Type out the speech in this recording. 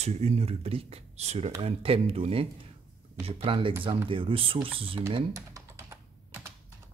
Sur une rubrique, sur un thème donné. Je prends l'exemple des ressources humaines.